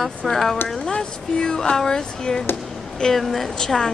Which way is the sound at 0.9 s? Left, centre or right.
Centre.